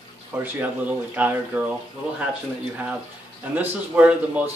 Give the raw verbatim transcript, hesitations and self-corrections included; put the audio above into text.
Of course, you have little guy or girl, little hatchling that you have. And this is where the most